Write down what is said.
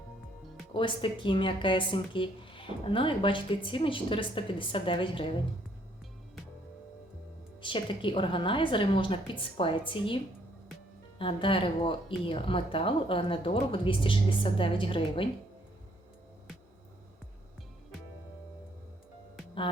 Ось такі м'якесенькі. Ну, як бачите, ціни 459 гривень. Ще такі органайзери можна під спеції, дерево і метал, недорого, 269 гривень.